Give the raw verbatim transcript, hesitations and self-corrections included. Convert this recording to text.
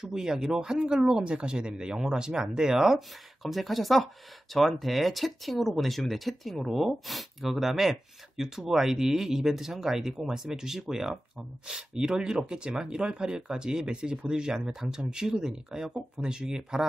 튜브 이야기로 한글로 검색하셔야 됩니다. 영어로 하시면 안 돼요. 검색하셔서 저한테 채팅으로 보내주시면 돼요. 채팅으로. 이거 그 다음에 유튜브 아이디, 이벤트 참가 아이디 꼭 말씀해 주시고요. 어, 이럴 일 없겠지만 일월 팔일까지 메시지 보내주지 않으면 당첨이 취소되니까요. 꼭 보내주시기 바랍니다.